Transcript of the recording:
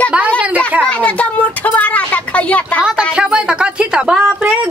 बाहर के खायब। त मुठवारा त खैया। हां त खेबै त कथी त बाप रे।